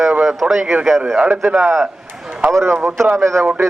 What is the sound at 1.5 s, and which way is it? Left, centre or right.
Speech, right.